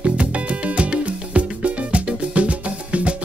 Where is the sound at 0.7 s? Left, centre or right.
Right.